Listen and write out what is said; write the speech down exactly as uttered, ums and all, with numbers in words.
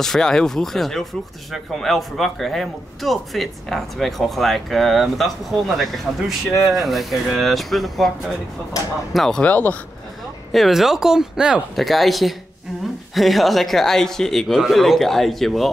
Dat is voor jou heel vroeg, ja. Dat is heel vroeg, dus werd ik gewoon om elf uur wakker. Helemaal topfit. Ja, toen ben ik gewoon gelijk uh, mijn dag begonnen. Lekker gaan douchen en lekker uh, spullen pakken, weet ik wat allemaal. Nou, geweldig. Ja, je bent welkom. Nou, lekker eitje. Mm-hmm. Ja, lekker eitje. Ik wil ook een lekker eitje, bro.